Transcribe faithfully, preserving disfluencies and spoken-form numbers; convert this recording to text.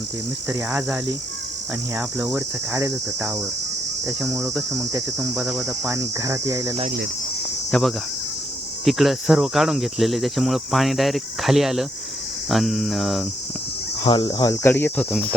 ते मिस्त्री आज आले आणि हे आपलं वरचं काढायला होतं टावर, त्याच्यामुळं कसं मग त्याच्यातून बदा बदा पाणी घरात यायला लागले. हे बघा, तिकडं सर्व काढून घेतलेलं आहे, त्याच्यामुळं पाणी डायरेक्ट खाली आलं आणि हॉल हॉलकडे येत होतं. मी.